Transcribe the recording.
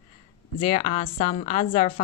There are some other